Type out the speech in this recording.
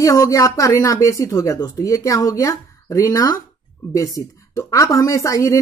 ये हो गया आपका ऋणावेशित हो गया दोस्तों, ये क्या हो गया, ऋणावेशित। तो आप हमेशा ये